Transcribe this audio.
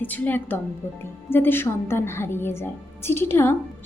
ছিল এক দম্পতি যাদের সন্তান হারিয়ে যায়। চিঠিটা।